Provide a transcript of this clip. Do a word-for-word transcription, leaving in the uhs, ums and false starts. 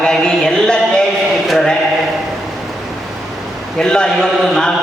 ಹಾಗಾಗಿ ಎಲ್ಲ ಜಯಂತಿ ಮಿತ್ರರೇ, ಎಲ್ಲ ಇವತ್ತು ನಾಲ್ಕು.